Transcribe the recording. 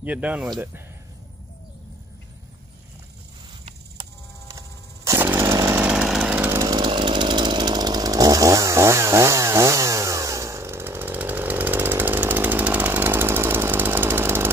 Get done with it.